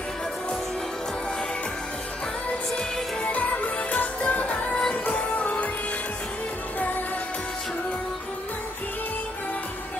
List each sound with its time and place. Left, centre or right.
3.3 s music: left